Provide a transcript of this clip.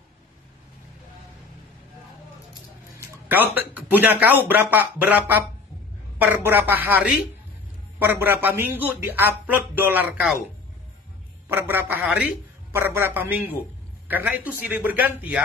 Kau punya kau berapa per berapa hari, per berapa minggu di-upload dolar kau? Per berapa hari, per berapa minggu? Karena itu silih berganti ya.